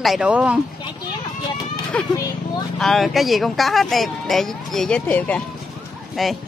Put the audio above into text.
Đầy đủ không? Chả chiến, hột vịt, mì cuốn. Cái gì cũng có hết đây, để chị giới thiệu kìa. Đây.